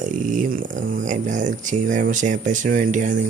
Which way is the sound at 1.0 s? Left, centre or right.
Right.